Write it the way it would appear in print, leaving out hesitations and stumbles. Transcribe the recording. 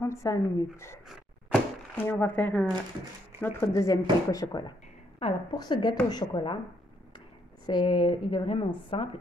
35 minutes. Et on va faire notre deuxième cake au chocolat. Alors pour ce gâteau au chocolat, il est vraiment simple.